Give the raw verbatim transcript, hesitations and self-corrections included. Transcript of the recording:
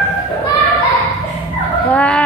Ah.